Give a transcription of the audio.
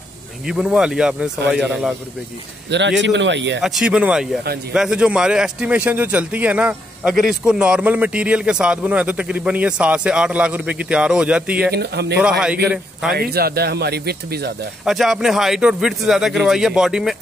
महंगी बनवा लिया आपने 11.25 लाख रुपए की। जरा अच्छी बनवाई है। अच्छी बनवाई है। हाँ जी। वैसे जो हमारे एस्टिमेशन जो चलती है ना, अगर इसको नॉर्मल मटेरियल के साथ बनवाए तो तकरीबन ये 7 से 8 लाख रुपए की तैयार हो जाती है। लेकिन हमने थोड़ा हाई करें। हाँ जी, ज्यादा है, हमारी विड्थ भी ज्यादा है। अच्छा, आपने हाइट और विड्थ ज्यादा करवाई है, बॉडी में।